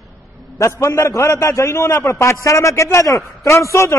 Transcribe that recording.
10-15 ઘર હતા જૈનોના, પણ પાઠશાળામાં કેટલા જણ? 300 જણ.